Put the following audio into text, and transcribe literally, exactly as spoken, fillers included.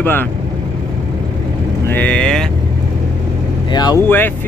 É. É a U F.